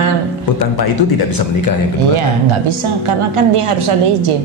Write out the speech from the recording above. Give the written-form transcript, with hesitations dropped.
Oh, tanpa itu tidak bisa menikah yang kedua? Iya, nggak bisa karena kan dia harus ada izin.